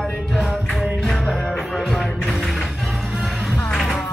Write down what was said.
It down, you ain't never had a friend like me.